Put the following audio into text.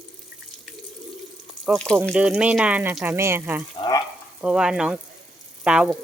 ก็คงเดินไม่นานนะคะแม่ค่ะ เพราะว่าน้อง ตาวบอก